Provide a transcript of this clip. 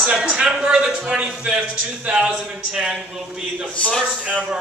September the 25th, 2010 will be the first ever.